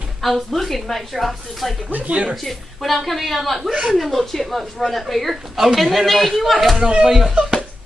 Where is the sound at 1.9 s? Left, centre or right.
Right.